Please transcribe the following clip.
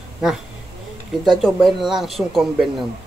Nah, kita cobain langsung combine.